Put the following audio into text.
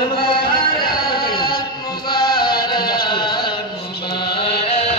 মুবারক মুবারক।